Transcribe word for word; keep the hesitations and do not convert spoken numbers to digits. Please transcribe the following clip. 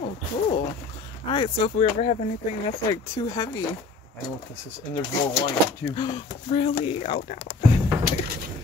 Oh, cool. All right, so if we ever have anything that's like too heavy. I know what this is. And there's more wine too. Really? Oh, no.